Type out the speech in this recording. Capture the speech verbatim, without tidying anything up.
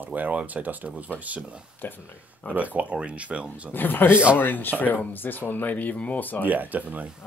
Hardware, I would say Dust Devil is very similar. Definitely. They're both quite orange films, aren't they? Very orange films. This one maybe even more so. Yeah, definitely.